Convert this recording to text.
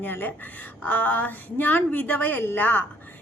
ഞാൻ വിധവയല്ല.